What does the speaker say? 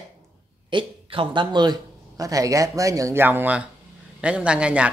X080, có thể ghép với những dòng nếu chúng ta nghe nhạc.